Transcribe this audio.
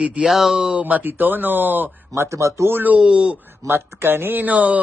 Titiao, Matitono, Matmatulo, Matkanino.